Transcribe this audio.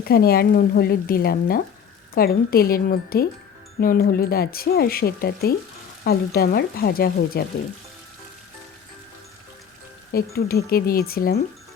এখানে আর নুন হলুদ দিলাম না, কারণ তেলের মধ্যে নুন হলুদ আছে আর সেটাতেই আলুটা আমার ভাজা হয়ে যাবে। একটু ঢেকে দিয়েছিলাম।